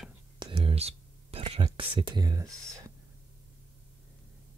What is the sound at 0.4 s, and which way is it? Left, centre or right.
Whispering, centre.